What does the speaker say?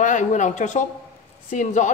Hãy vui lòng cho shop xin rõ.